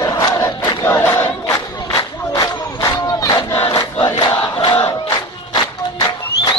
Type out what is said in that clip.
حلب بالجولان. بدنا نصبر يا أحرار.